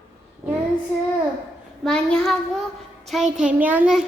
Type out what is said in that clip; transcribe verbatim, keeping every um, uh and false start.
연습 많이 하고 잘 되면은.